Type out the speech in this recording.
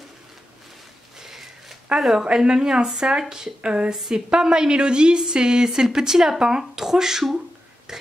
Alors, elle m'a mis un sac, c'est pas My Melody, c'est le petit lapin, trop chou.